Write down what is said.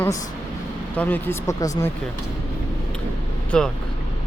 У нас там якісь показники. Так.